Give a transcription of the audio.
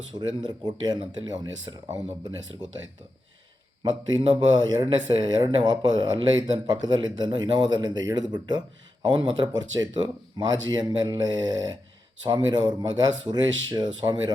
ಸುರೇಂದ್ರ ಕೋಟ್ಯಾನ್ ಅಂತೇಳಿ ಅವನ ಹೆಸರು, ಅವನೊಬ್ಬನ ಹೆಸರು ಗೊತ್ತಾಯಿತು. ಮತ್ತು ಇನ್ನೊಬ್ಬ ಎರಡನೇ ಅಲ್ಲೇ ಇದ್ದನು, ಪಕ್ಕದಲ್ಲಿದ್ದನು, ಇನೋವಾದಲ್ಲಿಂದ ಇಳಿದ್ಬಿಟ್ಟು ಅವನು ಮಾತ್ರ ಪರಿಚಯ ಇತ್ತು. ಮಾಜಿ MLA ಸ್ವಾಮಿರವ್ರ ಮಗ ಸುರೇಶ್ ಸ್ವಾಮಿರಾವ್.